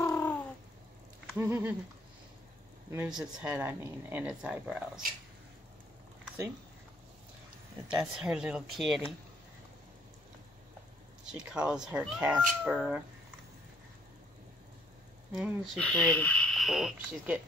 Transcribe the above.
Moves its head, I mean, and its eyebrows. See? That's her little kitty. She calls her Casper. She's pretty. Oh, she's getting.